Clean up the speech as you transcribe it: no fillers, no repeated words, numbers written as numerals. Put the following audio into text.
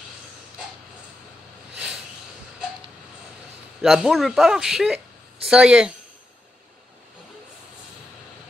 La boule veut pas marcher. Ça y est.